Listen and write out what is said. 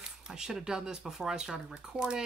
I should have done this before I started recording.